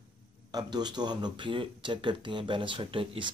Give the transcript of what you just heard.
अब दोस्तों हम लोग फिर चेक करते हैं बैलेंस फैक्टर। इस।